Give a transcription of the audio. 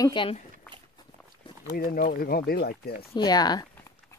Thinking. We didn't know it was going to be like this. Yeah.